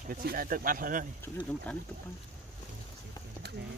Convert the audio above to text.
វាស៊ីអាចទឹកបាត់ហើយ ជួយខ្ញុំតានេះទឹកបាត់។